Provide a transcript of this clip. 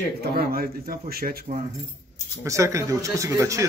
Ele tava armado, ele tem uma pochete com a... Mas será que ele deu? Conseguiu dar tiro?